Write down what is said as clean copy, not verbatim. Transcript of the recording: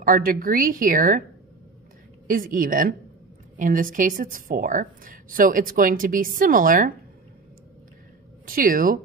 Our degree here is even. In this case, it's 4. So it's going to be similar to